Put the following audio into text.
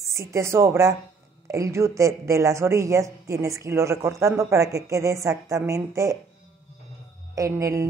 Si te sobra el yute de las orillas, tienes que irlo recortando para que quede exactamente en el